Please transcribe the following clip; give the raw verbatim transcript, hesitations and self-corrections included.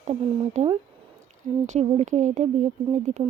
అనమాట. అండ్ శివుడికి అయితే బియ్యపిండి దీపం.